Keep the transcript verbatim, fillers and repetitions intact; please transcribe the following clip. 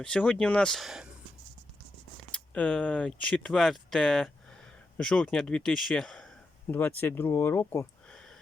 Сьогодні у нас е, четверте жовтня дві тисячі двадцять другого року.